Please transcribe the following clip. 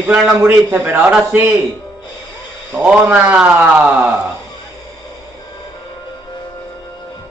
Película no muriste, pero ahora sí. ¡Toma!